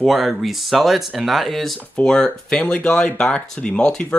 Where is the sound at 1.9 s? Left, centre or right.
Centre.